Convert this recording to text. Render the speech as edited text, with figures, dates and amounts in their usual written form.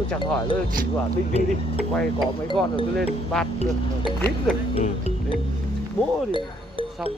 Chẳng hỏi nữa, chỉ bảo định vị đi, quay có mấy con rồi cứ lên bạt được, hít được. Lên bố thì xong.